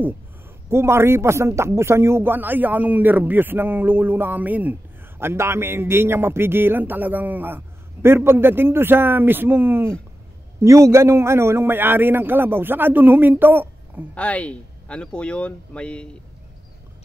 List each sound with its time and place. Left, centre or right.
0.7 s a man's voice: right
5.2 s a man's voice: right
10.6 s a man's voice: right
14.1 s speech: left